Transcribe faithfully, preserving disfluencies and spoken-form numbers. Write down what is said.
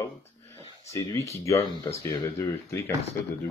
C'est lui qui gagne parce qu'il y avait deux clés comme ça de deux.